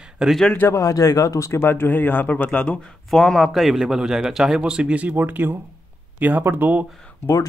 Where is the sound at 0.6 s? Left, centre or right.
Left.